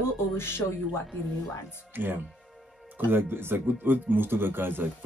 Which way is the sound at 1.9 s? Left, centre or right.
Right.